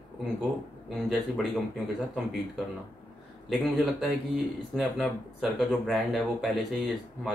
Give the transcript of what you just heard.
उनको उन जैसी बड़ी कंपनियों के साथ कम्पीट करना। लेकिन मुझे लगता है कि इसने अपना सर का जो ब्रांड है वो पहले से ही इस।